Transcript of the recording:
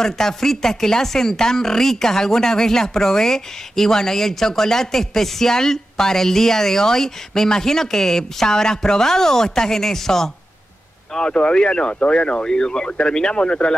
Tortas fritas que la hacen tan ricas, alguna vez las probé, y bueno, y el chocolate especial para el día de hoy, me imagino que ya habrás probado o estás en eso. No, todavía no, todavía no. Terminamos nuestra